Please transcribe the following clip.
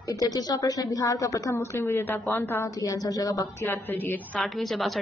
33वां प्रश्न, बिहार का प्रथम मुस्लिम विजेता कौन था? तो ये आंसर हो जाएगा बख्तियार खिलजी। 60वीं से 62।